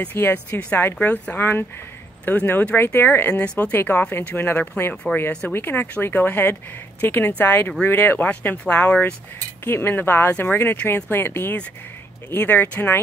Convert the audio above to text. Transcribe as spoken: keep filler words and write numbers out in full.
He has two side growths on those nodes right there, and this will take off into another plant for you. So we can actually go ahead, take it inside, root it, watch them flowers, keep them in the vase, and we're gonna transplant these either tonight.